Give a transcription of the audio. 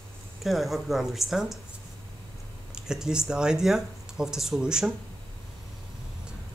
Okay, I hope you understand at least the idea of the solution.